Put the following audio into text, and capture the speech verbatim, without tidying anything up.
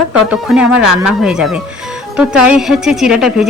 ততক্ষণে আমার রান্না হয়ে যাবে। তো তাই হচ্ছে চিড়াটা ভেজে।